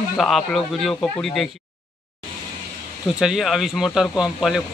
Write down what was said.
तो आप लोग वीडियो को पूरी देखिए। तो चलिए अब इस मोटर को हम पहले।